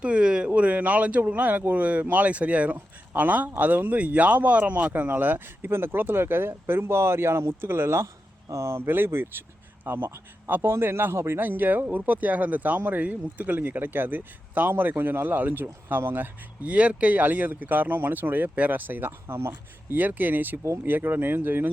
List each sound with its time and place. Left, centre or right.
0.0 s speech: centre; by 11.3 s right
11.3 s speech: right
16.6 s speech: right
18.5 s speech: right
18.8 s speech: right
19.4 s speech: right
20.0 s speech: right